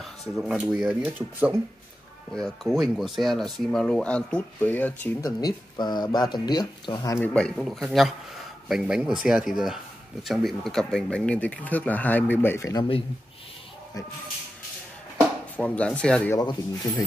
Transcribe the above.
Sử dụng là đùi đĩa trục rỗng. Rồi, cấu hình của xe là Shimano Altus với 9 tầng nít và 3 tầng đĩa cho 27 tốc độ khác nhau. Bánh bánh của xe thì được trang bị một cái cặp bánh bánh lên tới kích thước là 27,5 inch. Đấy. Form dáng xe thì các bác có thể nhìn trên hình.